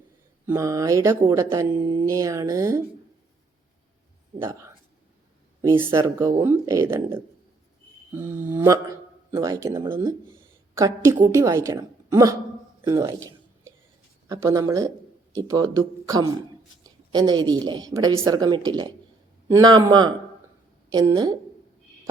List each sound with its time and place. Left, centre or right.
0.4 s speech: centre
4.4 s speech: centre
5.9 s speech: centre
14.3 s a woman's voice: centre